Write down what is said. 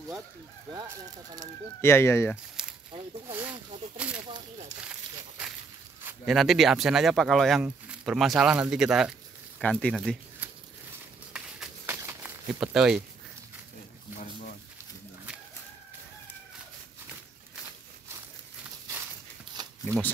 2, 3 yang saya tanam itu. Iya. Kalau itu kayaknya satu kering apa enggak, Pak? Ya nanti di absen aja Pak, kalau yang bermasalah nanti kita ganti nanti. Ini petoi. Kemarin bawah. Ini mau.